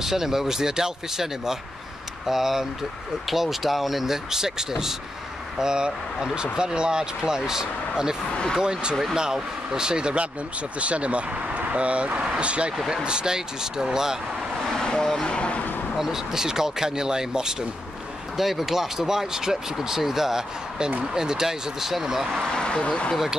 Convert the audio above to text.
Cinema was the Adelphi Cinema, and it closed down in the 60s. And it's a very large place, and if you go into it now, you'll see the remnants of the cinema, the shape of it, and the stage is still there. And this is called Kenyon Lane, Moston. They were glass. The white strips you can see there, in the days of the cinema, they were